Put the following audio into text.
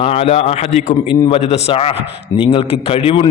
അലാ അഹദിക്കും ഇൻ വജദ സഅ, നിങ്ങൾക്ക് കഴിവുണ്ട്.